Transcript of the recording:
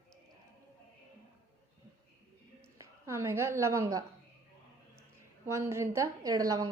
ಆಮ್ಯಾಗ ಲವಂಗ 1ರಿಂದ 2 ಲವಂಗ.